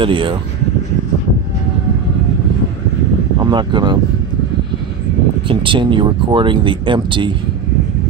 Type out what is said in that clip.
Video. I'm not going to continue recording the empty.